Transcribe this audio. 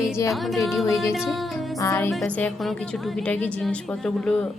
এই যে এখন রেডি হয়ে গেছি। আর এই পাশে এখনও কিছু টুকিটাকি জিনিসপত্রগুলো।